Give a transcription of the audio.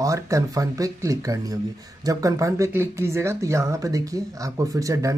और कंफर्म पे क्लिक करनी होगी। जब कंफर्म पे क्लिक कीजिएगा तो यहाँ पे देखिए आपको फिर से डन।